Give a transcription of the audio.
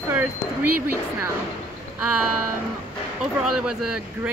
For 3 weeks now. Overall, it was a great